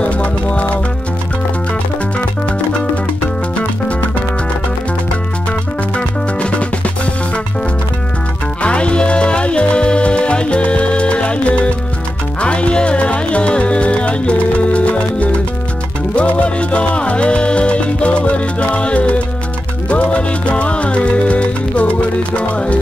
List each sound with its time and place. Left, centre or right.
0.0 s music: left
5.9 s music: left
8.6 s music: left